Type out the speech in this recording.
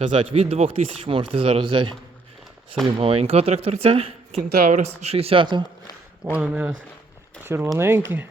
Казати, від 2000 можете зараз взяти собі маленького тракторця Кентавра 60-го. Вон вони у нас червоненькі.